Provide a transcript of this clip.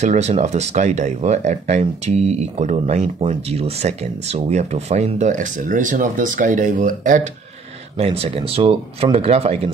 Acceleration of the skydiver at time t equal to 9.0 seconds. So we have to find the acceleration of the skydiver at 9 seconds. So from the graph I can